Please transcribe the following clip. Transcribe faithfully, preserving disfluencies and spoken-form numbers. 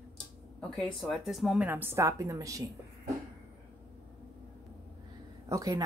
Okay, so at this moment, I'm stopping the machine. Okay, now.